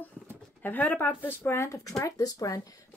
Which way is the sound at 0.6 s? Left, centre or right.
Left.